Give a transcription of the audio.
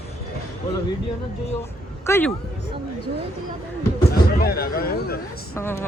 ઓલો વિડીયો નથી જોયો? કયું?